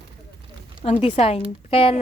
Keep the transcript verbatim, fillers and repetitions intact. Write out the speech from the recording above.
Ang design. Kaya.